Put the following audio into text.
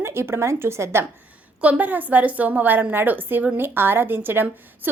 ఇప్పుడు మనం చూసేద్దాం. కుంభరాశి వారు సోమవారం నాడు శివుణ్ణి ఆరాధించడం,